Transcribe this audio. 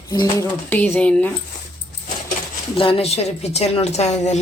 ಇಲ್ಲಿ ರೊಟ್ಟಿ ಇದೆ. ಇನ್ನು ದಾನೇಶ್ವರಿ ಪಿಕ್ಚರ್ ನೋಡ್ತಾ ಇದ್ದಾರೆ.